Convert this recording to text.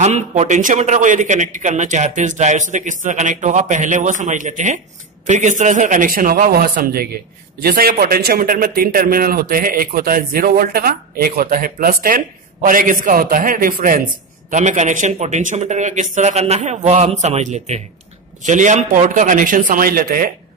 हम पोटेंशियोमीटर को यदि कनेक्ट करना चाहते हैं इस ड्राइव से तो किस तरह कनेक्ट होगा पहले वो समझ लेते हैं, फिर किस तरह से कनेक्शन होगा वह समझेंगे। जैसा कि पोटेंशियोमीटर में तीन टर्मिनल होते हैं, एक होता है 0 वोल्ट का, एक होता है +10 और एक इसका होता है रेफरेंस। तो हमें कनेक्शन पोटेंशियोमीटर का किस तरह करना है वह हम समझ लेते हैं। चलिए हम पोर्ट का कनेक्शन समझ लेते हैं।